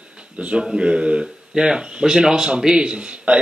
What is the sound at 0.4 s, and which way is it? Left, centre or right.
Speech, right.